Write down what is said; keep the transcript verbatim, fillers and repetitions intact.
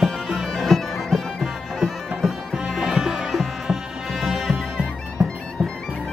(no speech)